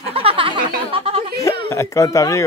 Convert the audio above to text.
Con tu amigo.